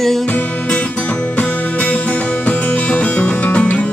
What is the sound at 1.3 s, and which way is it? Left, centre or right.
Music, left.